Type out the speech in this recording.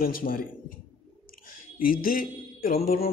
மாதிரி. இது ரொம்ப ரொம்ப.